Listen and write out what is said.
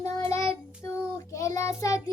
ಕೆಲಸದಿ.